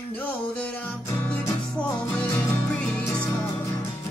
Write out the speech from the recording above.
Know that I'm looking forward and a pretty smile.